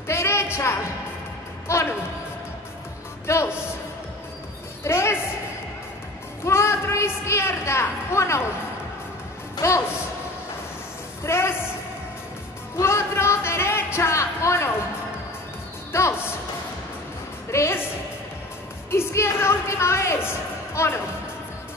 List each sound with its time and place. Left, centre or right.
0.1 s music: left
1.7 s speech: left
3.3 s speech: left
4.8 s a woman's voice: left
6.4 s a woman's voice: left
9.6 s speech: left
11.2 s a woman's voice: left
12.7 s music: left
15.9 s speech: left
17.5 s a woman's voice: left
18.9 s a woman's voice: left